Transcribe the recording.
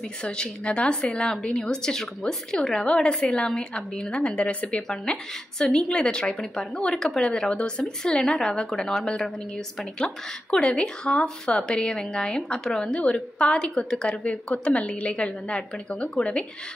மிக்ஸை வச்சு என்ன தான் செய்யலாம் அப்படின்னு யோசிச்சுட்டு இருக்கும்போது சரி ஒரு ரவை வடை செய்யலாமே அப்படின்னு தான் நான் இந்த ரெசிபியை பண்ணேன். ஸோ நீங்களும் இதை ட்ரை பண்ணி பாருங்கள். ஒரு கப் அளவு ரவை தோசை மிக்ஸ் இல்லைன்னா ரவை கூட நார்மல் ரவை நீங்கள் யூஸ் பண்ணிக்கலாம். கூடவே ஹாஃப் பெரிய வெங்காயம், அப்புறம் வந்து ஒரு பாதி கொத்து கொத்தமல்லி இலைகள் வந்து ஆட் பண்ணிக்கோங்க. கூடவே